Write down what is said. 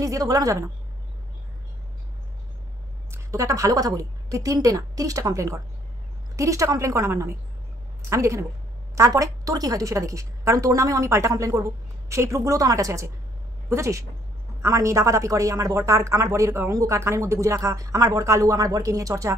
দিয়ে তো ভোলানো যাবে না। তোকে একটা ভালো কথা বলি, তুই 3টে না 30টা কমপ্লেন কর, 30টা কমপ্লেন কর আমার নামে, আমি দেখে নেবো। তারপরে তোর কি হয় তুই সেটা দেখিস, কারণ তোর নামেও আমি পাল্টা কমপ্লেন করবো, সেই প্রুফগুলো তো আমার কাছে আছে, বুঝেছিস? আমার মেয়ে দাপাদাপি করে, আমার বর কার, আমার বরের অঙ্গ কার কানের মধ্যে গুঁজে রাখা, আমার বর কালো, আমার বরকে নিয়ে চর্চা।